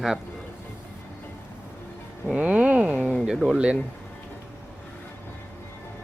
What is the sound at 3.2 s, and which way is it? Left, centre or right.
Speech, centre.